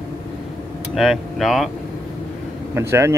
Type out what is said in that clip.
Đây, đó. Mình sẽ